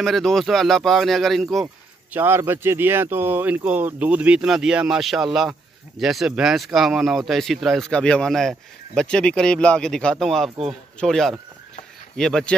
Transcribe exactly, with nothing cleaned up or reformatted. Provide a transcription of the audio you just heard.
मेरे दोस्त, अल्लाह पाक ने अगर इनको चार बच्चे दिए हैं तो इनको दूध भी इतना दिया है माशाअल्लाह। जैसे भैंस का हवाना होता है इसी तरह इसका भी हवाना है। बच्चे भी करीब ला के दिखाता हूँ आपको। छोड़ यार, ये बच्चे।